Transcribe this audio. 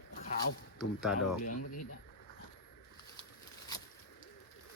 ขาว ตุ่มตาดอก เหลืองเมื่อกี้นะ